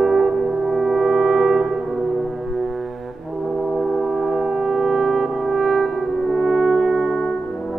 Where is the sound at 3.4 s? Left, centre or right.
Centre.